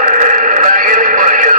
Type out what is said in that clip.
Back in the bushes.